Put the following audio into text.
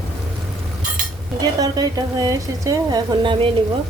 যে তরকারিটা হয়ে এসেছে এখন নামিয়ে নিব।